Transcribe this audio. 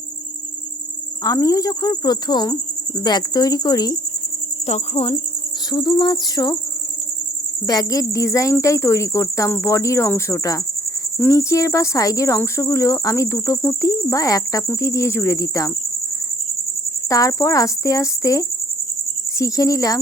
আমিও যখন প্রথম ব্যাগ তৈরি করি তখন শুধুমাত্র ব্যাগের ডিজাইনটাই তৈরি করতাম, বডির অংশটা। নিচের বা সাইডের অংশগুলো আমি দুটো পুঁতি বা একটা পুঁতি দিয়ে জুড়ে দিতাম। তারপর আস্তে আস্তে শিখে নিলাম।